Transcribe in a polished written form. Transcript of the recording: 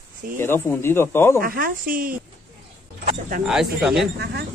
Sí. Quedó fundido todo. Ajá, sí. También, ah, eso también. Ajá.